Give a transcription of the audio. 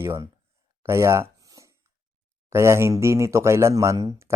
Kaya hindi nito kailanman.